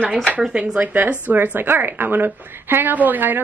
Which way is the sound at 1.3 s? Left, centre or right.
Right.